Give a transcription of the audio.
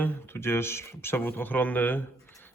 Tudzież przewód ochronny.